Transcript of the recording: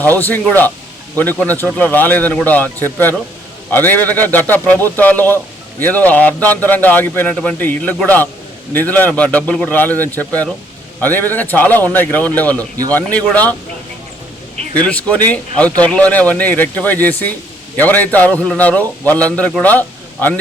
Housing కూడా కొన్ని కొన్ని చోట్ల రాలేదని కూడా చెప్పారు. అదేవిధంగా గత ప్రభుత్వాల్లో ఏదో అర్ధాంతరంగా ఆగిపోయినటువంటి ఇళ్ళు కూడా నిధుల డబ్బులు కూడా రాలేదని చెప్పారు. అదేవిధంగా చాలా ఉన్నాయి గ్రౌండ్ లెవెల్. ఇవన్నీ కూడా తెలుసుకొని అవి త్వరలోనే అవన్నీ రెక్టిఫై చేసి ఎవరైతే అర్హులు ఉన్నారో వాళ్ళందరూ కూడా.